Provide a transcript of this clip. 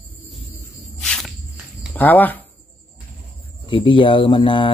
Phá quá. Thì bây giờ mình.